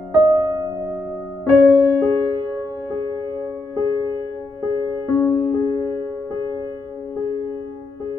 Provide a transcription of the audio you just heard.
(no speech)